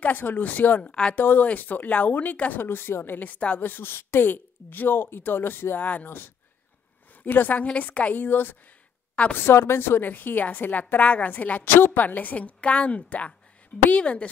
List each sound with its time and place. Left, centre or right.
0.0 s a woman's voice: left
0.8 s a woman's voice: centre
1.1 s a woman's voice: left
2.6 s speech: left
3.2 s a woman's voice: left
3.5 s speech: left
5.8 s a woman's voice: left
6.0 s a woman's voice: left
8.2 s a woman's voice: left
11.6 s a woman's voice: left